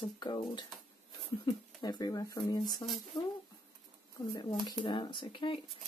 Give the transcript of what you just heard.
Of gold everywhere from the inside. Oh, got a bit wonky there, that's okay.